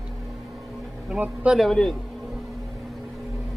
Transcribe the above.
ഇത് മൊത്തം ലെവൽ ചെയ്തു.